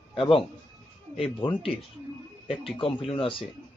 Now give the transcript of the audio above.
এবং এই বোনটির একটি কমপ্লেন আছে।